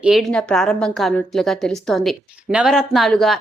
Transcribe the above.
7న ప్రారంభం కానున్నట్లుగా తెలుస్తోంది. నవరత్నాలుగా